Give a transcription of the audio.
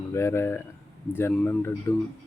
വേറെ ജർമ്മൻ റെഡും.